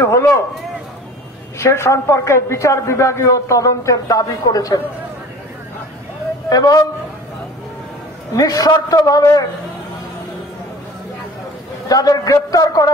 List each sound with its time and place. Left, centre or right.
0.0 s a sound: left
1.6 s a man's voice: left
6.5 s speech: left
8.3 s a man's voice: left
11.9 s a man's voice: left